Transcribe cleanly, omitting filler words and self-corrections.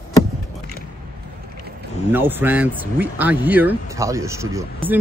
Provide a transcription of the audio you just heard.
Now friends, we are here. Cardio Studio.